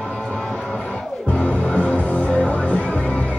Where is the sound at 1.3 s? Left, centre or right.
Left.